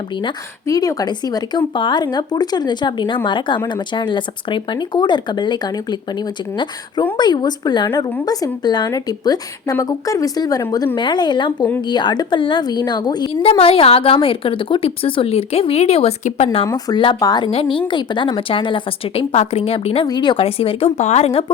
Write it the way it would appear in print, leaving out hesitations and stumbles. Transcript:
அப்படின்னா வீடியோ கடைசி வரைக்கும் பாருங்கள். பிடிச்சிருந்துச்சு அப்படின்னா மறக்காமல் நம்ம சேனலை சப்ஸ்கிரைப் பண்ணி கூட இருக்க பெல் ஐக்கானையும் கிளிக் பண்ணி வச்சுக்கோங்க. ரொம்ப யூஸ்ஃபுல்லான ரொம்ப சிம்பிளான டிப்பு. நம்ம குக்கர் விசில் வரும்போது மேலே எல்லாம் பொங்கி அடுப்பெல்லாம் வீணாகும். இந்த மாதிரி ஆகாமல் இருக்கிறதுக்கும் டிப்ஸு சொல்லியிருக்கேன். வீடியோவை ஸ்கிப் பண்ணாமல் ஃபுல்லாக பாருங்கள். நீங்கள் இப்போ தான் நம்ம சேனலை ஃபஸ்ட்டு டைம் பார்க்குறீங்க அப்படின்னா வீடியோ கடைசி வரைக்கும் பாருங்கள்.